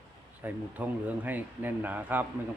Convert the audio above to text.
ใส่หมุดทองเหลืองให้แน่นหนาครับไม่ต้อง